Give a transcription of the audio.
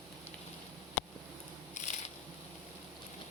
(no speech)